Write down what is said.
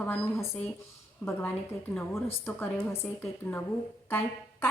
થવાનું હશે, ભગવાને કંઈક નવો રસ્તો કર્યો હશે, કંઈક નવું કાંઈક.